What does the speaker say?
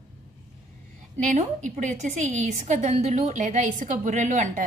నేను ఇప్పుడు వచ్చేసి ఈ ఇసుక దొందులు లేదా ఇసుక బుర్రెలు అంటారు.